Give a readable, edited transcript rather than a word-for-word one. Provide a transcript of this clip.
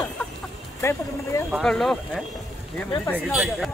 पकड़ लो। ये मुझे।